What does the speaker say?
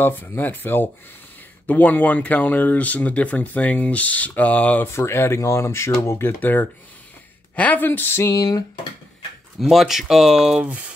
And that fell. The 1/1 counters and the different things for adding on, I'm sure we'll get there. Haven't seen much of.